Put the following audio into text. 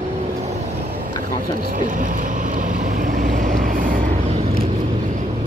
I can't speak.